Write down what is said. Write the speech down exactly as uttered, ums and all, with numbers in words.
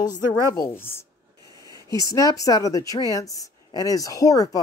The rebels. He snaps out of the trance and is horrified.